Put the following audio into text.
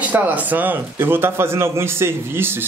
Instalação, eu vou estar fazendo alguns serviços.